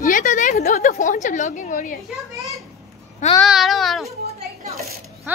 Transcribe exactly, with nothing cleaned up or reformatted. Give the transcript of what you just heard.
ये तो देख, दो दो फोन से ब्लॉगिंग हो रही है। हाँ आ रहा हूँ आ रहा हूँ।